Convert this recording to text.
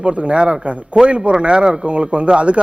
போகிறதுக்கு நேரம் இருக்காது. கோயில் போகிற நேரம் இருக்கவங்களுக்கு வந்து அதுக்காக.